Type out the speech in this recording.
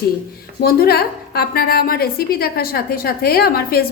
বন্ধুরা, আপনারা আমার রেসিপি দেখার সাথে সাথে আমার ফেসবুক